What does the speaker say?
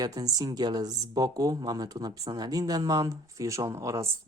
Ten singiel z boku. Mamy tu napisane Lindemann, Fission oraz